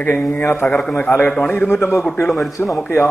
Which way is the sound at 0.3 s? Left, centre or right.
Left.